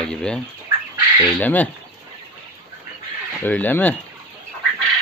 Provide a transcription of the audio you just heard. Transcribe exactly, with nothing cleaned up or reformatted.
Gibi. Öyle mi? Öyle mi?